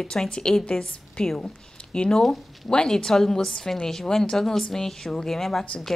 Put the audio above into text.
28 days pill. You know, when it's almost finished, you remember to get.